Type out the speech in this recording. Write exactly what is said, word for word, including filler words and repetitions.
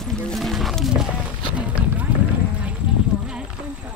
Number nineteen, Casey Ryder, wearing Katie Moret.